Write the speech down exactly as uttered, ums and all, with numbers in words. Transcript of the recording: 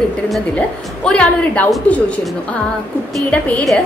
ഇട്ടിരുന്നതിൽ ഒരാളൊരു ഡൗട്ട് ചോദിച്ചിരുന്നു. ആ കുട്ടിയുടെ പേര്.